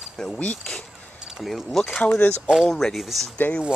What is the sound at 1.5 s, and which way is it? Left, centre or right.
Speech, centre.